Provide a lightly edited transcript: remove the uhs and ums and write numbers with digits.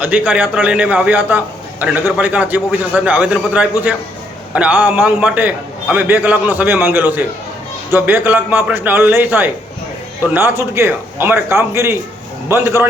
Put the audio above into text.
અધિકાર યાત્રા લઈને અમે આવ્યા હતા અને નગરપાલિકાના ચીફ ઓફિસર સાહેબને આવેદનપત્ર આપ્યું છે અને આ માંગ માટે અમે 2 કલાકનો સમય માંગેલો છે. જો 2 કલાકમાં આ પ્રશ્ન હલ નહીં થાય તો ના છૂટકે અમારે કામગીરી બંધ કરવાની.